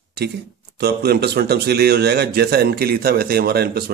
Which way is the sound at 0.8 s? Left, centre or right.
Right.